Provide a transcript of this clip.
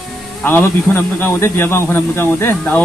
Angaba biko namnika ong·ode, biaba angko namnika ong·ode, da·o.